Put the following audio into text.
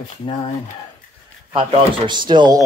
59. Hot dogs are still